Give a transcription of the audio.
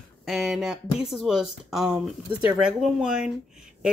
And this was this is the regular one.